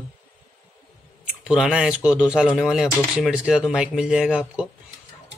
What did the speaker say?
पुराना है, इसको 2 साल होने वाले हैं अप्रोक्सीमेट। इसके साथ माइक मिल जाएगा आपको।